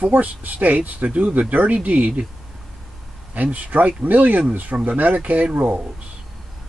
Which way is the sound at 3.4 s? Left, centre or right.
Right.